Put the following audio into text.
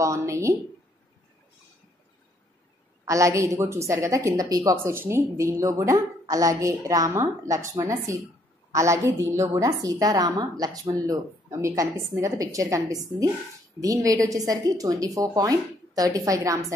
బాగున్నాయి. అలాగే ఇది కూడా చూసారు కదా, కింద పీకాక్స్ వచ్చినాయి దీనిలో కూడా. అలాగే రామ లక్ష్మణ అలాగే దీనిలో కూడా సీతారామ లక్ష్మణులు మీకు కనిపిస్తుంది కదా, పిక్చర్ కనిపిస్తుంది. దీని వెయిట్ వచ్చేసరికి 24.35 గ్రామ్స్.